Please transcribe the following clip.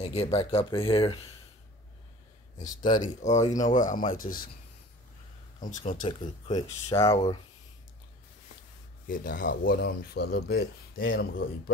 And get back up in here and study. Oh, you know what? I'm just going to take a quick shower. Get that hot water on me for a little bit. Then I'm going to go eat.